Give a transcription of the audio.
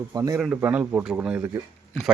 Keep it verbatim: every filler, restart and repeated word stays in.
பன்னிரெண்டு பேனல் போட்டிருக்கணும் இதுக்கு.